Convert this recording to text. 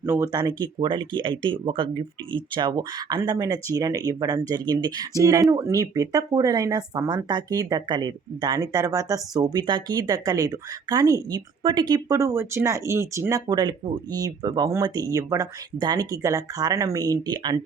నువ్వు తనకి కోడలికి అయితే ఒక గిఫ్ట్ ఇచ్చావు, అందమైన చీరను ఇవ్వడం జరిగింది. చీరను నీ పెద్ద కోడలైన సమంతకి దక్కలేదు, దాని తర్వాత శోభితకి దక్కలేదు. కానీ ఇప్పటికిప్పుడు వచ్చిన ఈ చిన్న కోడలకు ఈ బహుమతి ఇవ్వడం దానికి గల కారణం ఏంటి?